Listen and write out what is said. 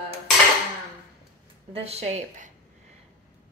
The shape.